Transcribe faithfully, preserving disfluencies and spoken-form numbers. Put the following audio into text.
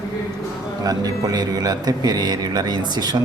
Nipple এরিওলাতে peri areolar incision.